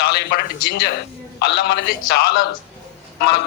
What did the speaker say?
చాలా important. Ginger, అల్లం అనేది చాలా మనకు.